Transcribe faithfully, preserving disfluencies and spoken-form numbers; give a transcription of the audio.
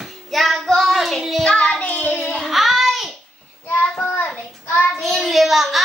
Jag går Min lilla Aj! Jag går Min lilla.